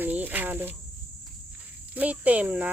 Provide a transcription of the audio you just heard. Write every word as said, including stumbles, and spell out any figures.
นี้นะคะดู ไม่เต็มนะ